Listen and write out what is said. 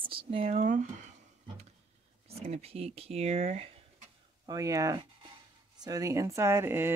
Now, I'm just gonna peek here. Oh yeah, so the inside